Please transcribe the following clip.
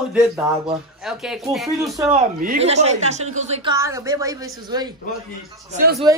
Dedo d'água. É o quê? Com o filho do seu amigo, Ele tá achando que eu zoei cara. Beba aí, vê se eu zoei. Tô aqui. Se eu zoei.